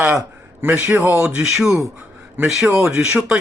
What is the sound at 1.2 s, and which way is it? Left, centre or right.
Speech, centre.